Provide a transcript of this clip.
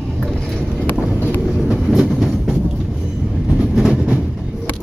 (no speech)